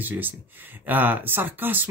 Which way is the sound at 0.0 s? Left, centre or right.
Right.